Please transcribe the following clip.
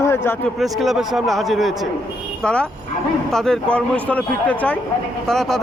হয়ে জাতীয় প্রেস ক্লাবের সামনে হাজির হয়েছে। তারা তাদের কর্মস্থলে ফিরতে চায়, তারা তাদের।